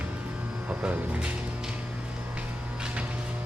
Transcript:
바꿔야겠네.